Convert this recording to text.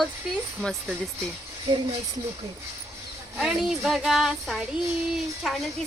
Piece. मस्त दिसते. Very nice look आहे. आणि बघा, साडी छान.